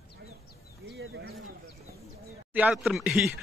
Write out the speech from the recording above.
यार।